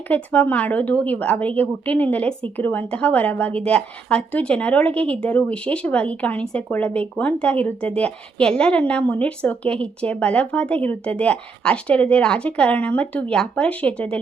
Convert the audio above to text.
ನಾಯಕತ್ವ ಮಾಡೋದು ಅವರಿಗೆ ಹುಟ್ಟಿನಿಂದಲೇ ಸಿಕ್ಕಿರುವಂತಹ ವರವಾಗಿದೆ. 10 ಜನರೊಳಗೆ ಇದ್ದರೂ ವಿಶೇಷವಾಗಿ ಕಾಣಿಸಿಕೊಳ್ಳಬೇಕು ಅಂತ ಇರುತ್ತದೆ. ಎಲ್ಲರನ್ನ ಮುನ್ನಿಡಿಸೋಕೆ ಇಚ್ಛೆ ಬಲವಾದ ಇರುತ್ತದೆ. ಅಷ್ಟಲ್ಲದೆ ರಾಜಕಾರಣ ಮತ್ತು ವ್ಯಾಪಾರ ಕ್ಷೇತ್ರದಲ್ಲಿ.